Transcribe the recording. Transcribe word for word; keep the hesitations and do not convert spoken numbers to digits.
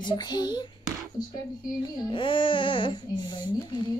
It's okay. Subscribe if you're new. So you don't miss any of our new videos.